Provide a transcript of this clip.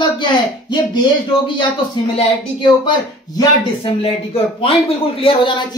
क्या है, ये बेस्ड होगी या तो सिमिलैरिटी के ऊपर या डिसिमिलैरिटी के ऊपर। पॉइंट बिल्कुल क्लियर हो जाना चाहिए।